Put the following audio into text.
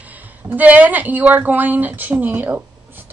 Then you are going to need, oh,